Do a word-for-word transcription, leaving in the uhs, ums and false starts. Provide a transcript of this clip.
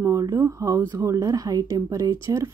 Mould, house holder, high temperature.